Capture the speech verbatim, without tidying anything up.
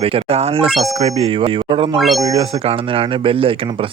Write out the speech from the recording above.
Channel subscribe ചെയ്യുക. തുടർന്നുള്ള videos കാണുന്നതിനാണ് bell icon press.